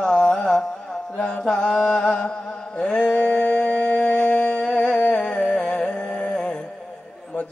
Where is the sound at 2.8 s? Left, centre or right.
Centre.